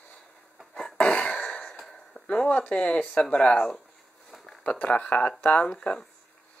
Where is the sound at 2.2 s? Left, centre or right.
Left.